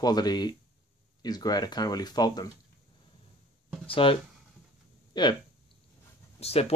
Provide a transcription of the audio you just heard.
Quality is great, I can't really fault them. So, yeah, step